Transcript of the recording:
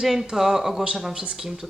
Dzień, to ogłoszę Wam wszystkim.